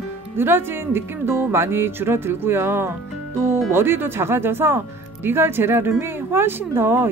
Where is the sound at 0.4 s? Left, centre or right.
Centre.